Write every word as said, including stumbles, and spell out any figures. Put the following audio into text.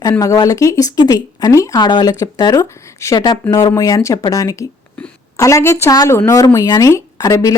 అని మగవాళ్ళకి, ఇస్కితి అని ఆడవాళ్ళకి చెప్తారు, షటప్, నోరుముయ్య అని చెప్పడానికి. అలాగే చాలు, నోరుముయ్య అని అరబీలో.